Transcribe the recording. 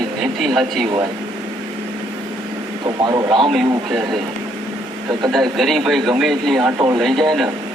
નીતિ સાચી હોય તો મારો રામ એવું કહે છે કે કદાચ ગરીબાઈ ગમે એટલી આંટો લઈ જાય ને.